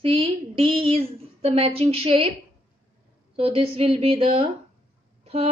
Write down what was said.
See, D is the matching shape. So this will be the third.